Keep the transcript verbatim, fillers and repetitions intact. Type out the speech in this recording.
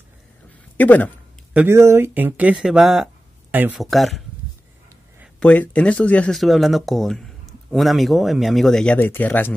Y bueno, el video de hoy, ¿en qué se va a enfocar? Pues en estos días estuve hablando con un amigo, mi amigo de allá de tierras.